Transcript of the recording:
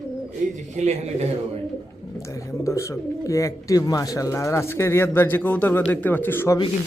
এই যে খেলে এখানে দেখাবো ভাই। দেখেন দর্শক কি অ্যাক্টিভ মাশাআল্লাহ। আর আজকে রিয়াদ ভাই যে কবুতরগুলো দেখতে পাচ্ছি সবই কিন্তু।